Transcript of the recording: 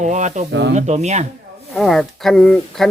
ว่าตัวผู้หรือตัวเมีย คัน